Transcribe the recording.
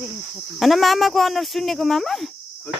होइन मामाको अनुहार सुन्नेको मामा।